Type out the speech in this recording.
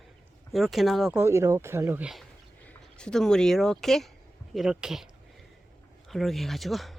이렇게 나가고 이렇게 흐르게 수돗물이 이렇게 이렇게 흐르게 해가지고.